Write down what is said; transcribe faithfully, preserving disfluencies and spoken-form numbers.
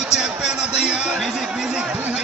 Champion of the year. Music, music.